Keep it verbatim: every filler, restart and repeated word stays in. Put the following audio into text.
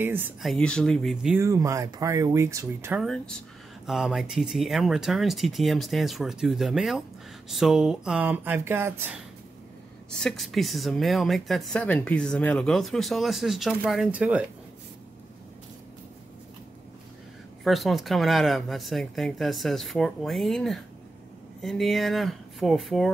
I usually review my prior week's returns, uh, my T T M returns. T T M stands for through the mail. So um, I've got six pieces of mail, make that seven pieces of mail to go through. So let's just jump right into it. First one's coming out of, I think, think that says Fort Wayne, Indiana, four four.